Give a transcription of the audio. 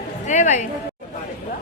ए बाई.